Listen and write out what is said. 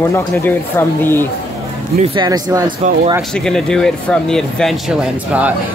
We're not going to do it from the New Fantasyland spot. We're actually going to do it from the Adventureland spot.